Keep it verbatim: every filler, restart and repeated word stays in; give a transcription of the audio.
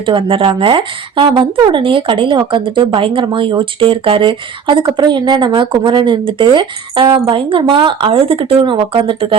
வந்துடுறாங்க. வந்த உடனே கடையில் உக்காந்துட்டு பயங்கரமாக யோசிச்சுட்டே இருக்காரு. அதுக்கப்புறம் என்ன, நம்ம குமரன் இருந்துட்டு பயங்கரமாக அழுதுகிட்டு உக்காந்துட்டு இருக்காரு.